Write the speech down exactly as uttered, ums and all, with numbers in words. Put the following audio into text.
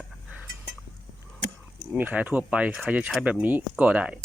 มีขายทั่วไปใครจะใช้แบบนี้ก็ได้